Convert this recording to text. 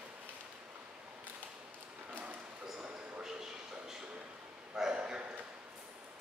Doesn't like to go, so she's done shivering. Bye, here.